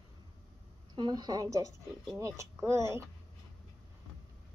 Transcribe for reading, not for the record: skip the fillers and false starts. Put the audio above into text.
Just kidding, it's good.